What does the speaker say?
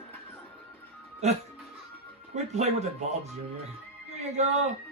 Quit playing with that ball, Junior. Here you go.